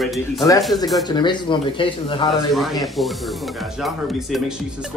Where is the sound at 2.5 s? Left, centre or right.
Centre.